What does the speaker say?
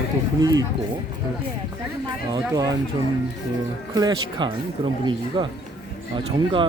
또 분위기 있고 어떠한 좀 그 클래식한 그런 분위기가 정가.